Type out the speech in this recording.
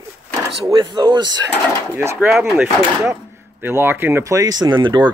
So with those, you just grab them, they fold up, they lock into place, and then the door